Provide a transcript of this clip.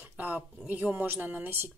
Ее можно наносить.